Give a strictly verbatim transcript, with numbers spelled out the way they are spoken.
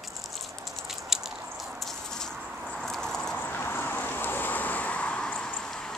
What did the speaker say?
(no speech)